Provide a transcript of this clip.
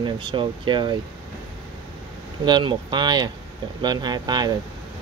Em show chơi lên một tay à, lên hai tay rồi.